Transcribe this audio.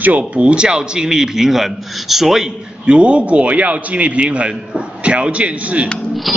就不叫静力平衡。所以如果要静力平衡，条件是。